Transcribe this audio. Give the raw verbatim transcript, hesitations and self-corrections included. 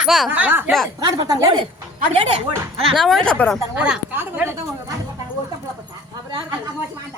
வா வா. நான் உனக்கு அப்புறம்.